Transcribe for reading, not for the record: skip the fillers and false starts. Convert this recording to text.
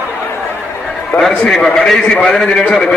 தர்ஷினி. இப்ப கடைசி 15 நிமிஷம்.